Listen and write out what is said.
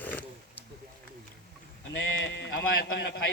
અને આમાં તમને ફાયદો.